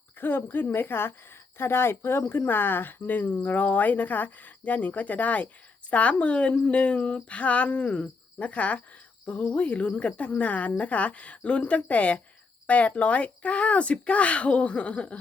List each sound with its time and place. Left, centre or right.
0.2 s a woman's voice: left